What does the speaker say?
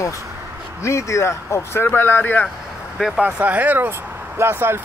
Nítida, observa el área de pasajeros, las